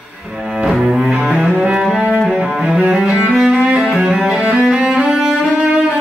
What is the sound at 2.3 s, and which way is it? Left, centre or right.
Cello, centre.